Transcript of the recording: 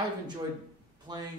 I've enjoyed playing.